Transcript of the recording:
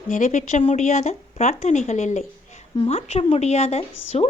நிறைவேற்ற முடியாத பிரார்த்தனைகள் இல்லை, மாற்ற முடியாத சூழ்.